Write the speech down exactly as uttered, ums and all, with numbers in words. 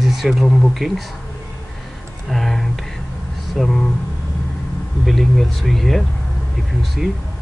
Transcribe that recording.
Registered room bookings and some billing also here. If you see.